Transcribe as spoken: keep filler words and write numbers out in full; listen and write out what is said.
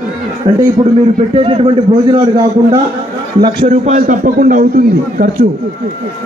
అంటే ఇప్పుడు మీరు పెట్టేటటువంటి భోజనాలు కాకుండా లక్ష రూపాయలు తప్పకుండా అవుతుంది ఖర్చు.